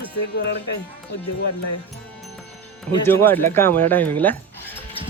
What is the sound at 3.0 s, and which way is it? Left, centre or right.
Speech, centre.